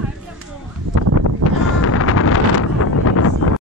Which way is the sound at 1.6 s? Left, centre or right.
Left.